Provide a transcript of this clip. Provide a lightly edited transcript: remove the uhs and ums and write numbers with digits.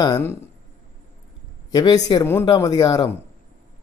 எபேசியர் 3ஆம் அதிகாரம்.